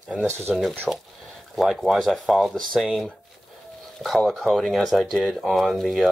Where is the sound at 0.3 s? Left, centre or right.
Right.